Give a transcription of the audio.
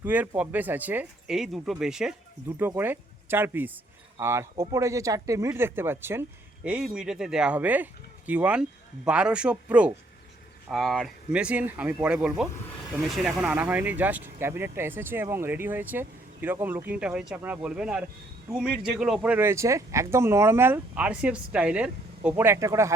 2 এর pop base আছে, এই দুটো বেসের দুটো করে 4 পিস। আর ওপরে যে চারটে মিড দেখতে পাচ্ছেন, এই মিডেতে দেওয়া হবে Q1 1200 pro. আর মেশিন আমি পরে বলবো, তো মেশিন এখন আনা হয়নি, জাস্ট ক্যাবিনেটটা এসেছে এবং রেডি হয়েছে। কীরকম লুকিংটা হয়েছে আপনারা বলবেন। আর 2 মিড যেগুলো ওপরে রয়েছে একদম নর্মাল RCF স্টাইলের, ওপরে একটা করে।